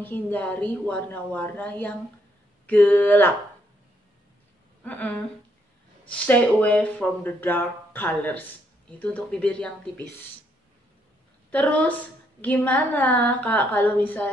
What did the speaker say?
Hindari warna-warna yang gelap. Stay away from the dark colors. Itu untuk bibir yang tipis. Terus gimana, Kak, kalau misalnya